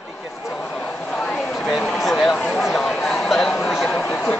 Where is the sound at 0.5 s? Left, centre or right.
Centre.